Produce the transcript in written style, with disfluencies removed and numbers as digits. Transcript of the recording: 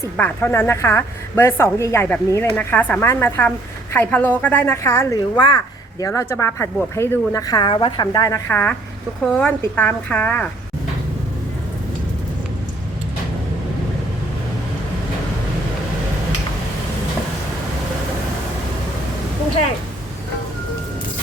10 บาทเท่านั้นนะคะ เบอร์ 2 ใหญ่ ๆ แบบนี้เลยนะคะ สามารถมาทำไข่พะโล้ก็ได้นะคะ หรือว่าเดี๋ยวเราจะมาผัดบวบให้ดูนะคะว่าทำได้นะคะ ทุกคนติดตามค่ะ กุ้งแห้ง